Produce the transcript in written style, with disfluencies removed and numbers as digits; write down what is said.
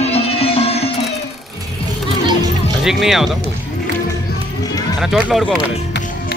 નજીક નહીં આવતા બહુ. અને ચોટલો હરકો કરે છે.